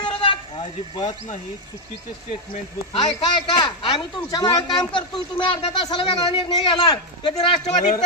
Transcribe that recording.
विरोधात? अजिबात नाही, चुकीचे स्टेटमेंट होती. ऐका ऐका, आम्ही तुमच्या मागे काम करतोय, तुम्ही अर्ध्या तासाला वेगळा निर्णय घ्याला. कधी राष्ट्रवादी.